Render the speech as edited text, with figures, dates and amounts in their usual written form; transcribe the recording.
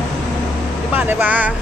The man never.